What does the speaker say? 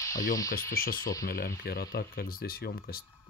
а емкостью 600 мА. А так как здесь емкость